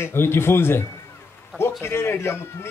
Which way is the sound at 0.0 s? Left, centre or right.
Left.